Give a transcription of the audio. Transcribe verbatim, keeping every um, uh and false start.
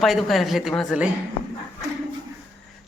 पाय दुखायला लागले ते माझं लय.